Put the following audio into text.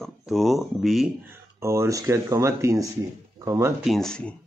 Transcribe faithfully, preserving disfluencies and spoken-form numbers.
दो बी और उसके बाद कॉमा तीन सी, कॉमा तीन सी।